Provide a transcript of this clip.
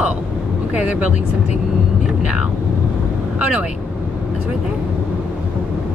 Oh, okay, they're building something new now. Oh no, wait, that's right there?